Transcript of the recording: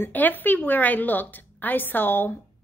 And everywhere I looked, I saw